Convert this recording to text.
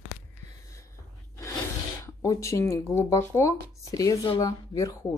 Очень глубоко срезала верхушку.